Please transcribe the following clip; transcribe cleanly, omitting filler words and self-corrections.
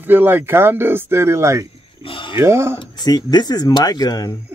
Feel like kinda steady, like, yeah. See, this is my gun.